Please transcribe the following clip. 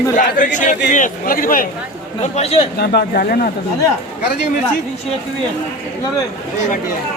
321. तुला किती पाहिजे? दोन पाहिजे. झाल्या ना आता. झाल्या? करायची का मिरची? 321. तुला रे.